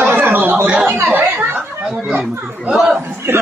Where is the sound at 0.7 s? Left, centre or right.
Centre.